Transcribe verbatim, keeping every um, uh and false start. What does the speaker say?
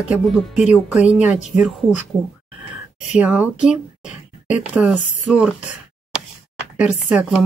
Я буду переукоренять верхушку фиалки. Это сорт Эрсеква.